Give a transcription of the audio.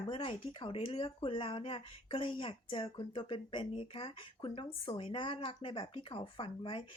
เมื่อไหร่ที่เขาได้เลือกคุณแล้วเนี่ย ก็เลยอยากเจอคุณตัวเป็นๆนี่คะ คุณต้องสวยน่ารักในแบบที่เขาฝันไว้